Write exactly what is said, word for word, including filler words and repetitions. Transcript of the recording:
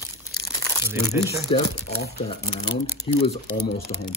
Was he a When he pitcher? stepped off that mound, he was almost a home.